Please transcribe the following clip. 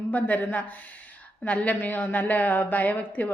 ഇമ്പം തരുന്ന നല്ല നല്ല ഭയഭക്തി.